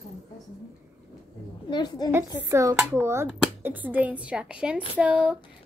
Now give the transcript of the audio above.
It's so cool. It's the instructions. So